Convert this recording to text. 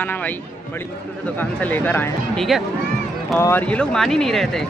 भाई बड़ी मुश्किल से दुकान से लेकर आए हैं, ठीक है। और ये लोग मान ही नहीं रहे थे।